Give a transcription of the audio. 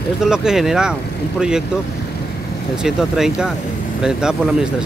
Esto es lo que genera un proyecto, el 130, presentado por la administración.